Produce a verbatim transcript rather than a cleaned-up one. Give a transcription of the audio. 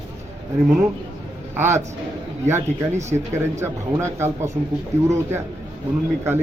आणि म्हणून आज या ठिकाणी शेतकऱ्यांच्या भावना कालपासून खूप तीव्र होत्या, म्हणून मी काल.